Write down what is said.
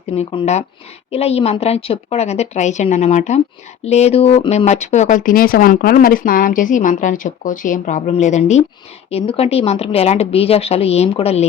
తినకుండా ఇలా ఈ మంత్రాన్ని చెప్పుకోవడానికి అయితే ట్రై చేయండి అన్నమాట. లేదు మేము మర్చిపోయి ఒకళ్ళు తినేసాం అనుకున్నారు, మరి స్నానం చేసి ఈ మంత్రాన్ని చెప్పుకోవచ్చు, ఏం ప్రాబ్లం లేదండి. ఎందుకంటే ఈ మంత్రంలో ఎలాంటి బీజాక్షరాలు ఏం కూడా లేవు.